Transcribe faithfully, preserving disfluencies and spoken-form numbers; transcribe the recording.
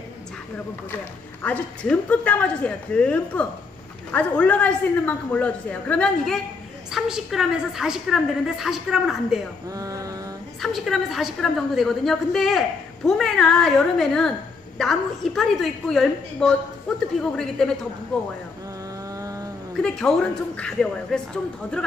자, 여러분 보세요. 아주 듬뿍 담아주세요. 듬뿍. 아주 올라갈 수 있는 만큼 올라주세요. 그러면 이게 삼십 그램에서 사십 그램 되는데 사십 그램은 안 돼요. 음. 삼십 그램에서 사십 그램 정도 되거든요. 근데 봄에나 여름에는 나무 이파리도 있고 열, 뭐 꽃도 피고 그러기 때문에 더 무거워요. 음. 근데 겨울은 좀 가벼워요. 그래서 좀 더 들어가.